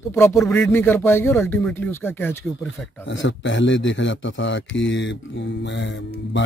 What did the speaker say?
तो proper breed नहीं कर पाएगी और अल्टीमेटली उसका कैच के ऊपर इफेक्ट आता है। सर, पहले देखा जाता था कि।